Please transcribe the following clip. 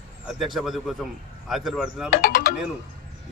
అధ్యక్ష పదవి కోసం ఆశలు పడుతున్నారు. నేను.